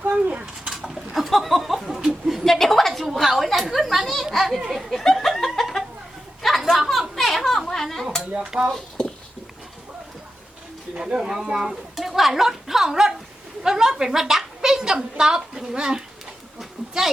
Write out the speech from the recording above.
กล้องเนี่ย จะเดี๋ยวว่าสู่เขานะ ขึ้นมานี่นะ ก๋านว่าฮ้องแต่ฮ้องว่านะ โอ้ อยากเข้า กิ๋นเรื่องมามา นึกว่ารถฮ้องรถ รถเป๋นว่าดักปิ้งกำตอบ เป๋นว่า ใจ้